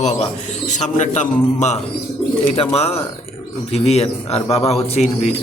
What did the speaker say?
বাবা, সামনেরটা মা, এটা মা ভিভিএন, আর বাবা হচ্ছে ইনব্রিড।